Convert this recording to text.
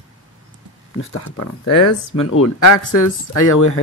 نفتح ال parenthèse، بنقول axis اي واحد.